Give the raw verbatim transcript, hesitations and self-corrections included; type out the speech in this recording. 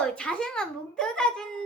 자생한 목 돋아준.